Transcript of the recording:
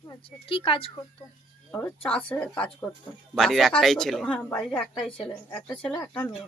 আচ্ছা, কি কাজ করতো? ও চাষের কাজ করতো। চাষের কাজ বাড়ির একটাই করতো। ছেলে? হ্যাঁ, বাড়ির একটাই ছেলে, একটা ছেলে একটা মেয়ে।